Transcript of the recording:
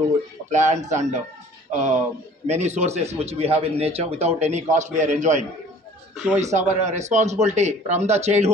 Plants and many sources which we have in nature without any cost we are enjoying. So it's our responsibility from the childhood.